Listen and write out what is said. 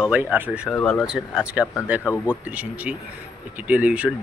সবাই আশা করি সবাই ভালো আছেন। আজকে আপনার দেখাবো 32 ইঞ্চি একটি টেলিভিশন।